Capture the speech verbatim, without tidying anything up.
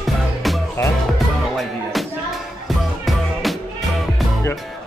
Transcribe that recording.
Huh? No idea. Six, six something probably. Yep.